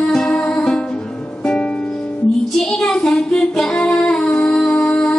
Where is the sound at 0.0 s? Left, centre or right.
Centre.